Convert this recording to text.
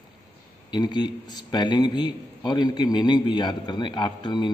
इनकी स्पेलिंग भी और इनकी मीनिंग भी याद करने। After mean.